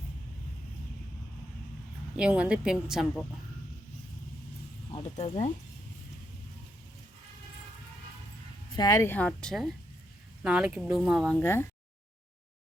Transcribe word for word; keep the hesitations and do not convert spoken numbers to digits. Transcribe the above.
இவங்க வந்து பிம்ப் சம்போ. அடுத்தது ஃபேரி ஹார்ட்டு, நாளைக்கு ப்ளூம் ஆவாங்க.